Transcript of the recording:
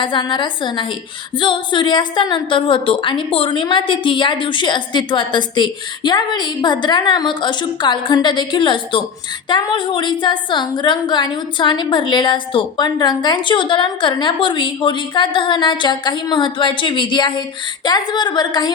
जाणारा सण आहे, जो सूर्यास्तानंतर होतो आणि पौर्णिमा तिथी या दिवशी अस्तित्वात असते. यावेळी भद्रा नामक अशुभ कालखंड देखील असतो. त्यामुळे होळीचा सण रंग आणि उत्साहाने भरलेला असतो. पण रंगांची उधळण करण्यापूर्वी होलिका दहनाच्या काही महत्त्वाचे विधी आहेत. त्याचबरोबर काही.